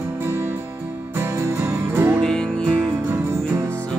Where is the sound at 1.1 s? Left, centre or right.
Right.